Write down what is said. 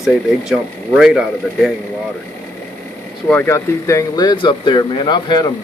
Say they jump right out of the dang water. So I got these dang lids up there, man. I've had them